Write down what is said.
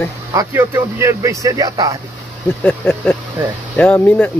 Aqui eu tenho dinheiro bem cedo e à tarde. É a mina.